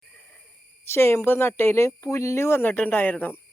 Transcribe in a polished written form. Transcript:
ചേമ്പ് നട്ടയിൽ പുല്ല് വന്നിട്ടുണ്ടായിരുന്നു.